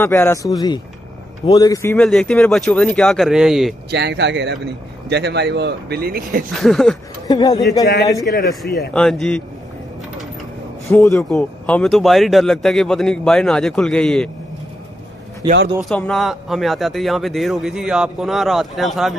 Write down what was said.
प्यारा सूजी, वो देखिए फीमेल देखती मेरे बच्चों पता नहीं क्या कर रहे हैं ये। चैन खा खेल अपनी, जैसे हमारी वो बिल्ली नहीं खेलती। ये चैन इसके लिए रस्सी है। हाँ जी, वो देखो हमें तो बाहर ही डर लगता है कि पता नहीं बाहर ना आ जाए खुल गए ये। यार दोस्तों हम ना हमें आते आते यहाँ पे देर हो गई थी, आपको ना रात के टाइम सारा।